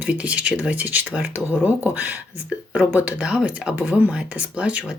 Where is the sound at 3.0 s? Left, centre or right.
Right.